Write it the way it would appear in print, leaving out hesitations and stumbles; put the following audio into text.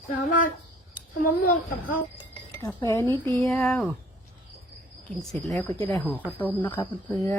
สามารถทำมะม่วงกับข้าว กาแฟนิดเดียว กินเสร็จแล้วก็จะได้ห่อข้าวต้มนะคะเพื่อนๆ